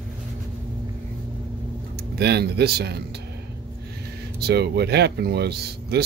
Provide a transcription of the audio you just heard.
Then this end. So what happened was this